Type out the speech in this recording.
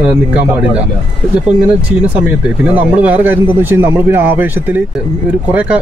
നിൽക്കാൻ പാടില്ല. ചിലപ്പോൾ ഇങ്ങനെ ചെയ്യുന്ന സമയത്ത് പിന്നെ നമ്മൾ വേറെ കാര്യം എന്താണെന്ന് വെച്ച് കഴിഞ്ഞാൽ നമ്മൾ പിന്നെ ആവേശത്തിൽ ഒരു കുറേ.